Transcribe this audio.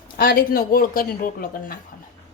આ રીતનો ગોળ કરીને રોટલો કરી નાખવાનો.